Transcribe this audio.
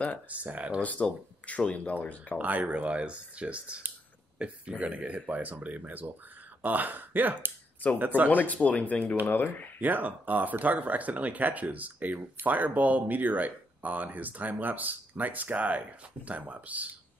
that. Sad. Well, there's still $1 trillion in college. I realize, just if you're going to get hit by somebody, you may as well. Yeah. So from one exploding thing to another. Yeah. Photographer accidentally catches a fireball meteorite on his time-lapse night sky time-lapse.